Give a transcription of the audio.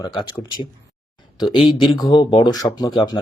কাজ করছি। তো এই দীর্ঘ বড় স্বপ্নকে আপনারা